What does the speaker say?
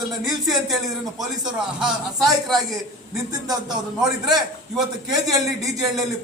ನಿಲ್ಸಿ ಅಂತ ಹೇಳಿದ್ರೆ ಪೊಲೀಸರು ಅಸಹಾಯಕರಾಗಿ ನಿಂತಿದ್ದಂಥವ್ರು ನೋಡಿದ್ರೆ ಇವತ್ತು ಕೆಜಿಹಳ್ಳಿ, ಡಿಜಿಹಳ್ಳಿಯಲ್ಲಿ.